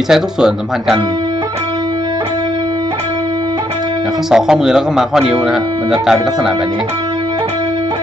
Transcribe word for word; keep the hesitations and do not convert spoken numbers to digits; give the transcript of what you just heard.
ใช้ทุกส่วนสัมพันธ์กัน อย่างข้อศอกข้อมือแล้วก็มาข้อนิ้วนะฮะมันจะกลายเป็นลักษณะแบบนี้